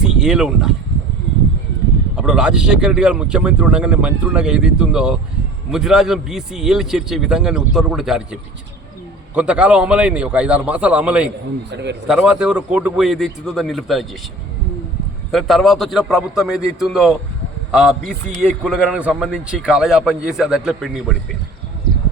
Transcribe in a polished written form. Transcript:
ఏలో ఉండాలి. అప్పుడు రాజశేఖర రెడ్డి గారు ముఖ్యమంత్రి ఉండగానే, మంత్రి ఉండగా ఏదైతుందో ముదిరాజులను బీసీఏలు చేర్చే విధంగా ఉత్తర్వులు కూడా జారీ చేయించారు. కొంతకాలం అమలైంది, ఒక 5-6 మాసాలు అమలైంది. తర్వాత ఎవరు కోర్టుకు పోయి ఏదైతుందో దాన్ని నిలుపుదల చేశారు. సరే, తర్వాత వచ్చిన ప్రభుత్వం ఏదైతుందో ఆ బీసీఏ కులగణనకు సంబంధించి కాలయాపన చేసి అది అట్లే పెండింగ్ పడిపోయింది.